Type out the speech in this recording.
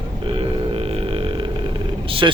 Ses.